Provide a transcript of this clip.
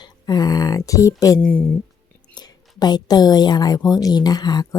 ที่เป็น ใบเตยอะไรพวกนี้นะคะก็